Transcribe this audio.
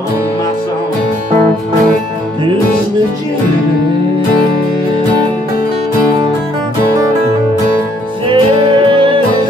My song. This virginity.